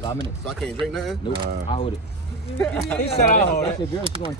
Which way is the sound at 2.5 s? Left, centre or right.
Centre.